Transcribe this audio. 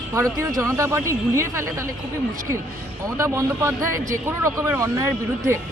ভারতীয় জনতা পার্টি গুলিয়ে ফেলে তাহলে খুবই মুশকিল। মমতা বন্দ্যোপাধ্যায় যে কোনো রকমের অন্যায়ের বিরুদ্ধে।